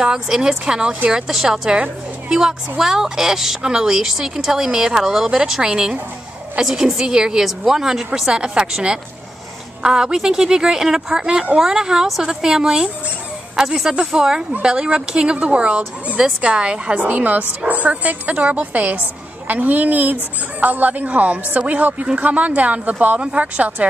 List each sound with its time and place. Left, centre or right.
0.0 s a woman's voice: centre
1.7 s a woman's voice: centre